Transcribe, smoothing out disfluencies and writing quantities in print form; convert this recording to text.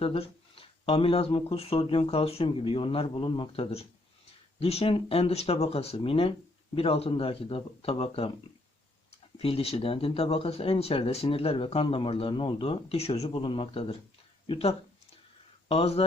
Amilaz, mukus, sodyum, kalsiyum gibi iyonlar bulunmaktadır. Dişin en dış tabakası mine, bir altındaki tabaka fil dişi dentin tabakası, en içeride sinirler ve kan damarlarının olduğu diş özü bulunmaktadır. Yutak. Ağızda.